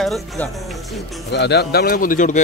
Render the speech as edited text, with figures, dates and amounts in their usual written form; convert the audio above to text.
ഇതാണ്. അത് നമ്മൾ പൊന്തിച്ചു കൊടുക്കുക.